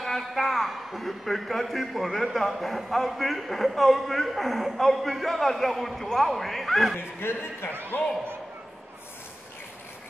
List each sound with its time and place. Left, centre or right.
0.0 s a man's voice: centre
7.0 s a man's voice: left